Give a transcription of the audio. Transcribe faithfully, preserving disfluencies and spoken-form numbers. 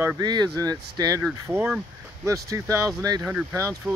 R B is in its standard form, lifts two thousand eight hundred pounds fully.